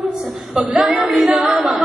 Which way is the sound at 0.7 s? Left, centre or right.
Right.